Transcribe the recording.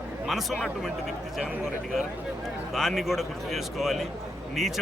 మనసున్నటువంటి వ్యక్తి జగన్మోహన్ రెడ్డి గారు. దాన్ని కూడా గుర్తు చేసుకోవాలి. నీచ.